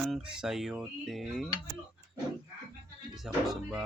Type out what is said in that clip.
Sayote. Gisa ko sa.